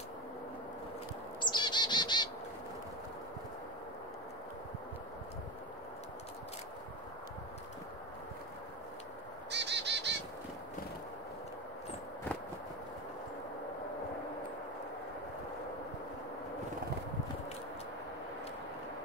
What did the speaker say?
(no speech)